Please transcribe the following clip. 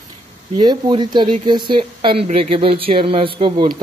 ये पूरी तरीके से अनब्रेकेबल चेयर मैं इसको बोलता।